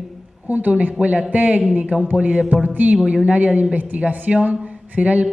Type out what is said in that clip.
Junto a una escuela técnica, un polideportivo y un área de investigación, será el